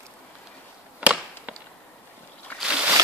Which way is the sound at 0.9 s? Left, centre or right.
Right.